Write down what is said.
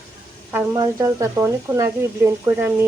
আর মাছ ডালটা তো অনেকক্ষণ আগেই ব্লেন্ড করে আমি।